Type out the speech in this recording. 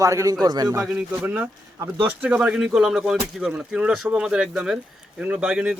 Bargaining করবেন না। Bargaining করবেন না। আপনি 10 টাকা বার্গেনিং করলে আমরা কমে বিক্রি করবো না। তিনটা সব আমাদের এক দামের, এগুলো বার্গেনিং।